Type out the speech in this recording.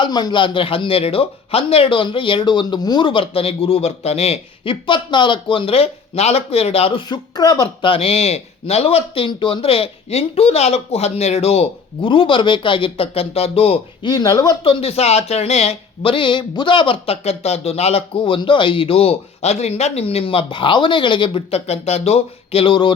ಮಂಡಲ ಅಂದರೆ 12, 12 ಅಂದರೆ 2 1 3 ಬರ್ತಾನೆ, ಗುರು ಬರ್ತಾನೆ. 24 ಅಂದರೆ 4 2 6 ಶುಕ್ರ ಬರ್ತಾನೆ. 48 ಅಂದರೆ 8 4 12 ಗುರು ಬರಬೇಕಾಗಿರ್ತಕ್ಕಂಥದ್ದು. ಈ 41 ದಿವಸ ಆಚರಣೆ ಬರೀ ಬುಧ ಬರ್ತಕ್ಕಂಥದ್ದು, 4 1 5. ಅದರಿಂದ ನಿಮ್ಮ ನಿಮ್ಮ ಭಾವನೆಗಳಿಗೆ ಬಿಡ್ತಕ್ಕಂಥದ್ದು. ಕೆಲವರು.